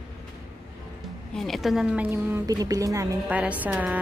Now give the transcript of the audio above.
Yan, ito na naman yung binibili namin para sa